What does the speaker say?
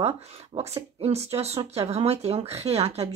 On voit que c'est une situation qui a vraiment été ancrée, hein, qui a